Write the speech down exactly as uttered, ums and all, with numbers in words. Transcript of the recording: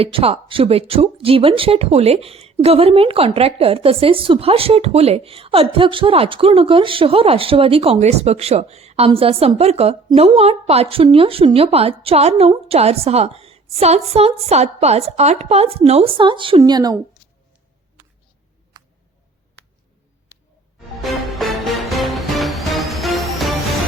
शुभेच्छा. शुभेच्छुक जीवन शेठ होले, government contractor, तसेच सुभाष शेठ होले, अध्यक्ष, राजगुरुनगर शहर राष्ट्रवादी काँग्रेस पक्ष. आमचा संपर्क नऊ आठ पाच शून्य शून्य पाच चार नऊ चार सहा, सात सात सात पाच आठ पाच नऊ सात शून्य नऊ.